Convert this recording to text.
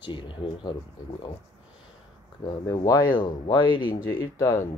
이런 형용사로 되고요. 그 다음에 while, while이 이제 일단.